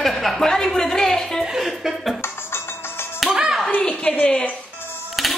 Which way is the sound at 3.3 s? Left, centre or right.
Centre.